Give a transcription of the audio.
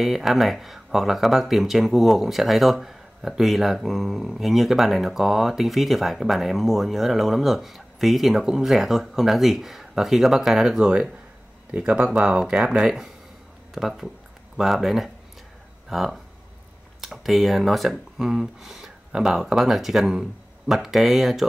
App này, hoặc là các bác tìm trên Google cũng sẽ thấy thôi. Tùy là hình như cái bản này nó có tính phí thì phải, cái bản này em mua nhớ là lâu lắm rồi, phí thì nó cũng rẻ thôi, không đáng gì. Và khi các bác cài đặt được rồi ấy, thì các bác vào cái app đấy, các bác vào app đấy này, đó, thì nó sẽ bảo các bác là chỉ cần bật cái chỗ.